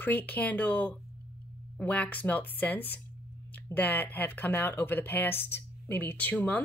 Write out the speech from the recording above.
Precandle wax melt scents that have come out over the past maybe 2 months.